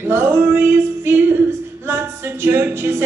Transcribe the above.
Glorious views, lots of churches.